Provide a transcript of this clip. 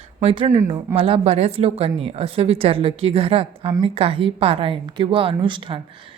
मैत्रिणींनो, मला बऱ्याच लोकांनी असं विचारलं की घरात आम्ही काही पारायण किंवा अनुष्ठान.